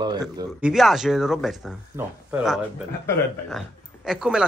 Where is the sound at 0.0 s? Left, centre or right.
Centre.